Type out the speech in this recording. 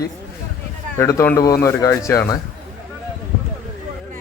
എടുത്തുകൊണ്ട് പോകുന്ന ഒരു കാഴ്ചയാണ്.